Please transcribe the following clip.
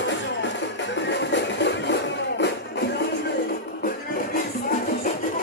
Le numéro 10.